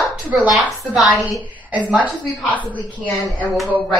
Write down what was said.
To relax the body as much as we possibly can, and we'll go right.